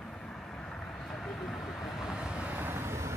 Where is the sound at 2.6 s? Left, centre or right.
Right.